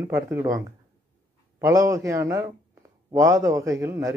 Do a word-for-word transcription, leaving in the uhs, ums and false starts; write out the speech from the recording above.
படுத்துக்கிடுவாங்க. பல வகையான வாத வகைகள் நிறைய.